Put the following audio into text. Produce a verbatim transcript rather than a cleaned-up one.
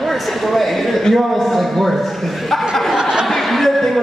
Worse either way. You're almost like worse. You do that thing.